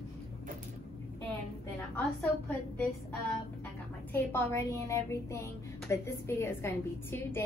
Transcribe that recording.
And then I also put this up. I got my tape already and everything, but this video is going to be 2 days.